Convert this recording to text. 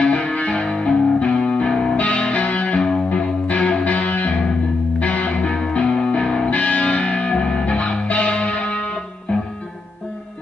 (no speech)